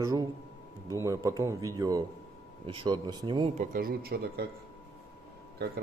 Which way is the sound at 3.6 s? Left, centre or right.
Right.